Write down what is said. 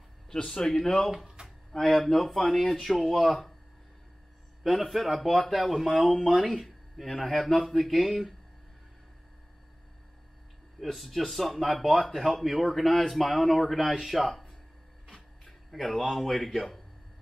Just so you know, I have no financial benefit. I bought that with my own money and I have nothing to gain. This is just something I bought to help me organize my unorganized shop. I got a long way to go.